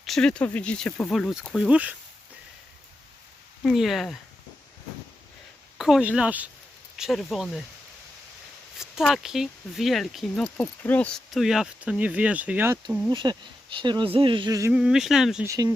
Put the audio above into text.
Czy wy to widzicie powolutku już? Nie. Koźlarz czerwony. W taki wielki. No po prostu ja w to nie wierzę. Ja tu muszę się rozejrzeć. Myślałem, że dzisiaj